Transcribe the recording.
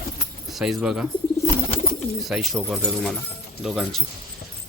Size बघा, size show करतोय तुम्हाला दोघांची.